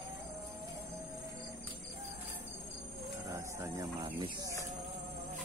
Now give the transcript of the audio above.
Rasanya manis.